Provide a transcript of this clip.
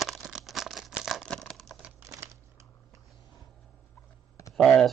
Finest.